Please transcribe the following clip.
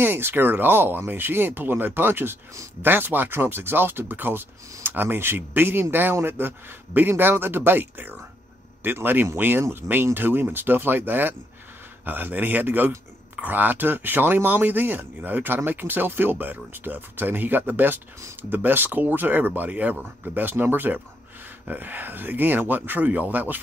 Ain't scared at all. I mean, she ain't pulling no punches. That's why Trump's exhausted, because, I mean, she beat him down at the debate there. Didn't let him win, was mean to him and stuff like that. And then he had to go cry to Shawnee Mommy then, you know, try to make himself feel better and stuff, saying he got the best scores of everybody ever, the best numbers ever. Again, it wasn't true, y'all. That was